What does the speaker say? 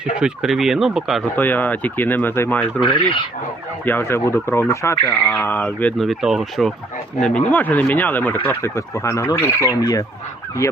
Чуть-чуть криві. Ну, бо кажу, то я тільки ними займаюся другий рік. Я вже буду кров мішати, а видно від того, що не міняли, може, не міняли, може, просто якось погано. Ну, одним словом, є. Є.